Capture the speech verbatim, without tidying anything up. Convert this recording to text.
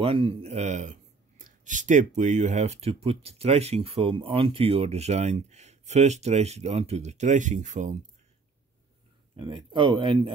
One uh, step where you have to put the tracing film onto your design. First trace it onto the tracing film. And then, oh, and.